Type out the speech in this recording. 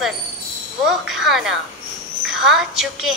वो खाना खा चुके।